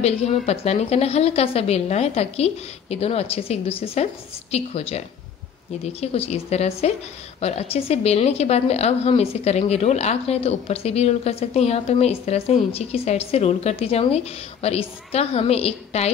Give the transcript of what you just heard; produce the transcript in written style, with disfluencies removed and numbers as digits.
Bell के हमें पतला नहीं करना, हल्का सा बेलना है ताकि ये दोनों अच्छे से एक दूसरे के साथ स्टिक हो जाए। ये देखिए कुछ इस तरह से। और अच्छे से बेलने के बाद में अब हम इसे करेंगे रोल। आप चाहें तो ऊपर से भी रोल कर सकते हैं। यहाँ पे मैं इस तरह से नीचे की साइड से रोल करती जाऊंगी और इसका हमें एक टाइट